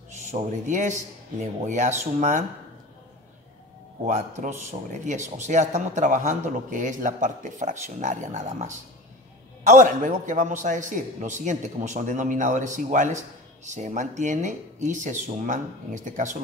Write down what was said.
Sobre 10 le voy a sumar 4 sobre 10. O sea, estamos trabajando lo que es la parte fraccionaria nada más. Ahora, luego, ¿qué vamos a decir? Lo siguiente, como son denominadores iguales, se mantiene y se suman, en este caso,